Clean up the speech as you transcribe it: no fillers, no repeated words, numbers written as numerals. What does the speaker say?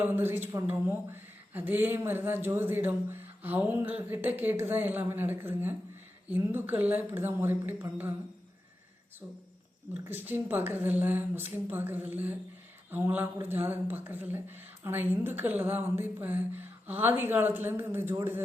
வந்து ரீச் பண்ணுறோமோ அதே மாதிரி தான் ஜோதிடம் அவங்கக்கிட்ட கேட்டு தான் எல்லாமே நடக்குதுங்க. இந்துக்களில் இப்படி தான் முறைப்படி பண்ணுறாங்க. ஸோ ஒரு கிறிஸ்டின் பார்க்குறதில்ல, முஸ்லீம் பார்க்குறதில்ல, அவங்களாம் கூட ஜாதகம் பார்க்குறதில்ல. ஆனால் இந்துக்களில் தான் வந்து இப்போ ஆதி காலத்துலேருந்து இந்த ஜோதிட.